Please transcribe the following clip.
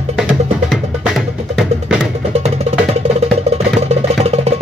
(no speech)